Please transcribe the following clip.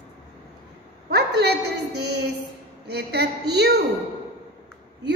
What letter is this? Letter U.